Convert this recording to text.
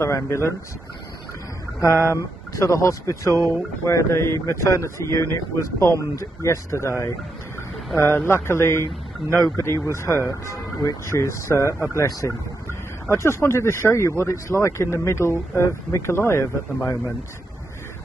Ambulance to the hospital where the maternity unit was bombed yesterday. Luckily, nobody was hurt, which is a blessing. I just wanted to show you what it's like in the middle of Mykolaiv at the moment.